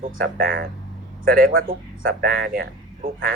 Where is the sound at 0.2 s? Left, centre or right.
Right.